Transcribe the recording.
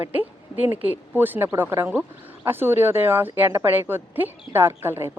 కాబట్టి దీనికి పూసినప్పుడు ఒక రంగు, ఆ సూర్యోదయం ఎండ పడే కొద్దీ డార్క్ కలర్ అయిపోతుంది.